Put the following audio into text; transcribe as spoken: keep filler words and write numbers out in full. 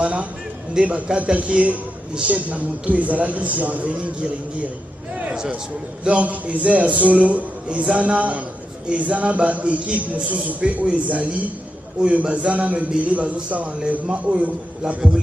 Wana nde bakataki ye machette na motu, ezalaki sur avenue Ngiringiri. Donc eza ya solo, eza na eza na baéquipe mosusu mpe oyo ezali, oyo baza nano ebele, bazosala enlèvement oyo la police.